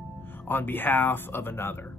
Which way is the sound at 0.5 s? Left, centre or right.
Left.